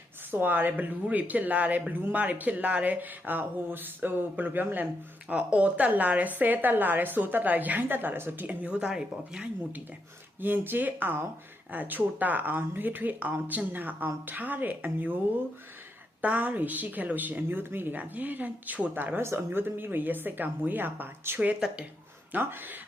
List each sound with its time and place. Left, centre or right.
0.3 s a woman's voice: right
5.3 s a woman's voice: right
8.4 s speech: centre
10.4 s a woman's voice: right
16.2 s a woman's voice: right
19.2 s speech: right